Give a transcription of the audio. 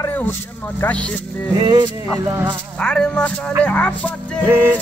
Re ho kenwa ka shele, ba re magale a pate.